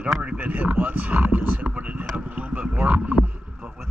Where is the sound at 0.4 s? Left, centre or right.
Right.